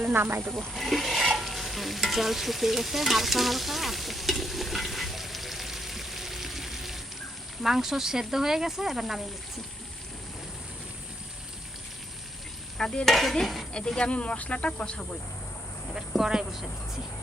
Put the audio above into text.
নামাই দেবো। জল শুকিয়ে গেছে, হালকা হালকা আছে। মাংস সেদ্ধ হয়ে গেছে, এবার নামিয়ে নিচ্ছি। ঢাকা দিয়ে রেখে দিই। এদিকে আমি মশলাটা কষাবো। এবার কড়াই বসে দিচ্ছি।